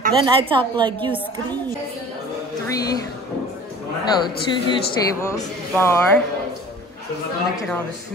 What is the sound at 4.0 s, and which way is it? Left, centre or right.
Speech, centre.